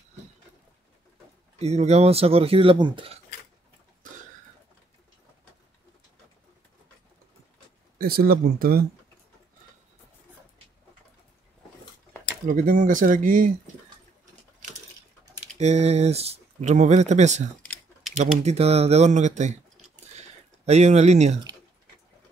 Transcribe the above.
Y lo que vamos a corregir es la punta. Esa es la punta, ¿ven? Lo que tengo que hacer aquí es remover esta pieza, la puntita de adorno que está ahí. Ahí hay una línea.